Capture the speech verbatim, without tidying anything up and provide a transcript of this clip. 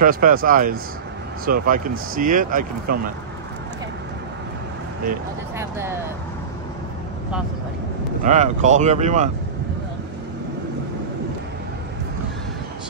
Trespass eyes, so if I can see it, I can film it. Okay. Yeah. I'll just have the call somebody. All right, I'll call whoever you want. I will.